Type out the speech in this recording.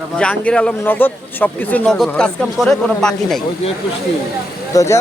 জাহাঙ্গীর আলম নগদ, সবকিছু নগদ কাজকাম করে, কোনো বাকি নাই। তো।